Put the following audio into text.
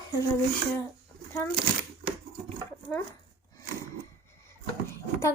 Żeby się ten. I tak.